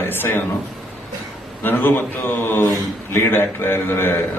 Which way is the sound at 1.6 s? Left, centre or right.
Left.